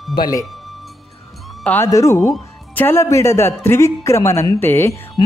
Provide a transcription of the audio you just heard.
ಬಲೆ. ಆದರೂ ಛಲಬಿಡದ ತ್ರಿವಿಕ್ರಮನಂತೆ.